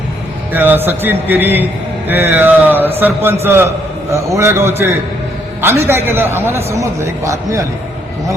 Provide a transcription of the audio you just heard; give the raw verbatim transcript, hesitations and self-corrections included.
अ, Sachin carry, ते अ, सरपंच अ, ओळेगावचे. आम्ही काय केलं, आम्हाला समजलं, एक बातमी आली तुम्हाला.